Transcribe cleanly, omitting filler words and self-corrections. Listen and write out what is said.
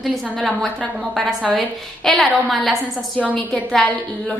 Utilizando la muestra como para saber el aroma, la sensación y qué tal los